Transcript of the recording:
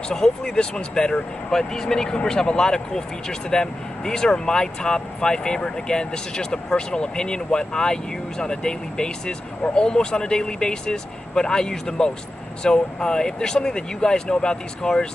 So hopefully this one's better, but these Mini Coopers have a lot of cool features to them. These are my top 5 favorite. Again, this is just a personal opinion, what I use on a daily basis, or almost on a daily basis, but I use the most. So if there's something that you guys know about these cars,